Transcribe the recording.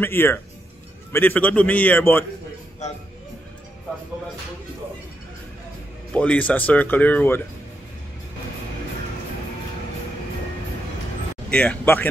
Mi hair. Mi did fi go do mi hair, but police a circle the road. Yeah, back in.